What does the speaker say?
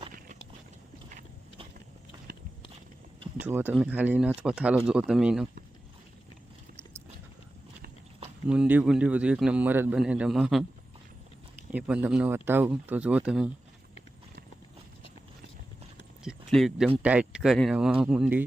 જુઓ તમે ખાલી એના ચોથાલો જુઓ તમે, એનો મુંડી બુંડી બધું એક નંબર જ બને રમા. એ પણ તમને બતાવું તો જુઓ તમે, કેટલી એકદમ ટાઈટ કરીને રમા મુંડી.